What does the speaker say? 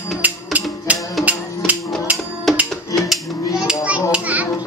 Tell what you want. If you be the Holy Ghost.